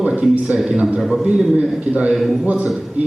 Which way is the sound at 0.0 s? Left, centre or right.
Right.